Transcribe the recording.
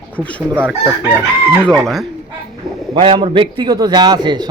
খুব সুন্দর আরেকটা পেয়ার মুজওয়ালা। হ্যাঁ ভাই, আমার ব্যক্তিগত যা আছে।